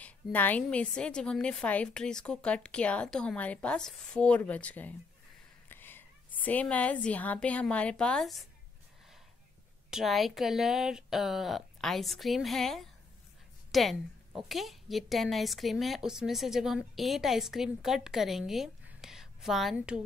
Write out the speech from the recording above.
9 में से जब हमने 5 ट्रीज को कट किया तो हमारे पास 4 बच गए। सेम एज यहाँ पे हमारे पास try colour ice cream है 10। ओके, ये 10 आइसक्रीम है, उसमें से जब हम 8 ice cream cut करेंगे, 1 2।